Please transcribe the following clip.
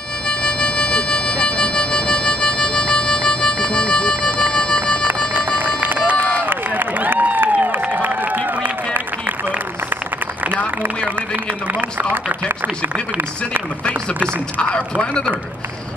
Not when we are living in the most architecturally significant city on the face of this entire planet Earth.